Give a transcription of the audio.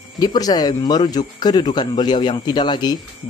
Dipercayai merujuk kedudukan beliau yang tidak lagi.